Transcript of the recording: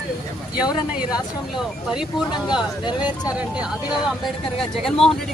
ఎవరన్నా ఈ రాష్ట్రంలో పరిపూర్ణంగా నెరవేర్చారంటే అభినవ అంబేద్కర్గా జగన్మోహన్ రెడ్డి.